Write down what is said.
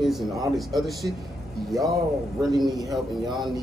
And all this other shit. Y'all really need help and y'all need.